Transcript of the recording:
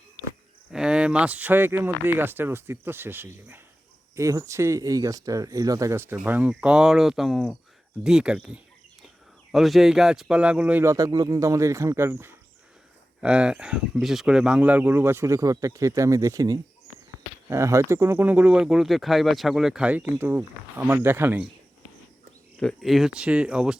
মাস ছয়েকের মধ্যে এই গাছটার অস্তিত্ব শেষ হয়ে যাবে। এই হচ্ছে এই গাছটার, এই লতা গাছটার ভয়ঙ্করতম দিক আর কি। অথচ এই গাছপালাগুলো, এই লতাগুলো কিন্তু আমাদের এখানকার বিশেষ করে বাংলার গরু বাছুরে খুব একটা খেতে আমি দেখিনি। হয়তো কোনো কোনো গরুতে খায় বা ছাগলে খায়, কিন্তু আমার দেখা নেই। তো এই হচ্ছে অবস্থা।